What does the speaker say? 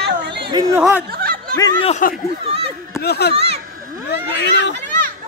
Linluhod! Linluhod! Luhod! Luhod! Ayun o!